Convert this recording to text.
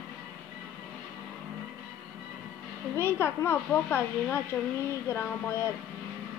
Izvinite ako malo pokažem na čem mi igramo, jer.